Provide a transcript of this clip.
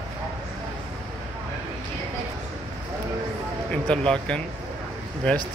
Interlaken West.